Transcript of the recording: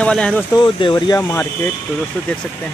वाले हैं दोस्तों देवरिया मार्केट। तो दोस्तों देख सकते हैं।